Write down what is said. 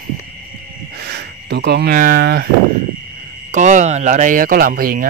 Tụi con có lại đây có làm phiền.